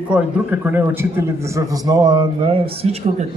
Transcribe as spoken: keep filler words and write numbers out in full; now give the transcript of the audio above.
Кой друг, ако не учителите, са в основа на всичко какво.